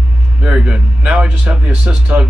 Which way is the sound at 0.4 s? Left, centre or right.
Right.